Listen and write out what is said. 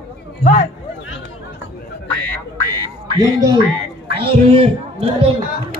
எங்கள் ஆருயிர் நண்பன்.